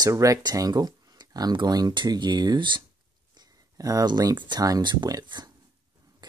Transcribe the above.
It's a rectangle. I'm going to use length times width.